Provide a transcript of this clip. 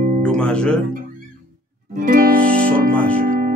Do majè, sòl majè.